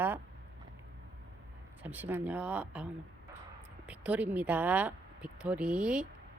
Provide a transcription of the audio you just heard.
잠시만요. 빅토리입니다. 빅토리.